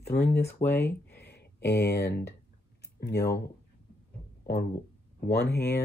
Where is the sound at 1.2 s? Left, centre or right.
Left.